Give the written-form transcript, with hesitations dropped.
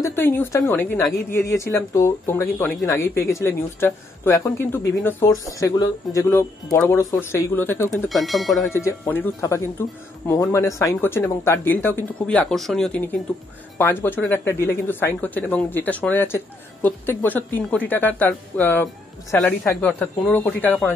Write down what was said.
তো এই নিউজটা আমি অনেকদিন আগেই দিয়ে দিয়েছিলাম, তো তোমরা কিন্তু অনেকদিন আগেই পেয়ে গেছিলে নিউজটা। তো এখন কিন্তু বিভিন্ন সোর্স, সেগুলো যেগুলো বড় বড় সোর্স, সেইগুলো থেকেও কিন্তু কনফার্ম করা হয়েছে যে অনিরুদ্ধ থাপা কিন্তু মোহনবাগানে সাইন করছেন এবং তার ডিলটাও কিন্তু খুবই আকর্ষণীয়। তিনি কিন্তু 5 বছরের একটা ডিলে কিন্তু সাইন করছেন এবং যেটা শোনা যাচ্ছে প্রত্যেক বছর 3 কোটি টাকা তার স্যালারি থাকবে, অর্থাৎ 15 কোটি টাকা।